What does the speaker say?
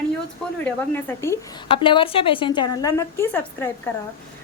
आणि useful video बघण्यासाठी आपल्या वर्षा फॅशन चॅनलला नक्की सबस्क्राईब करा.